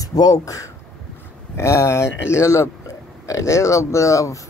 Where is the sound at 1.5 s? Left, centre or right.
Left.